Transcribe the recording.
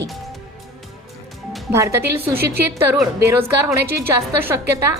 भारतातील सुशिक्षित तरुण बेरोजगार होण्याची जास्त शक्यता.